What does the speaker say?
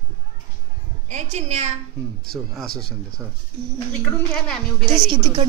ए चिन्या. सोड, असं संध्या सोड. इकडून घ्या ना, मी उभी राहिली तेच किती. इकडून.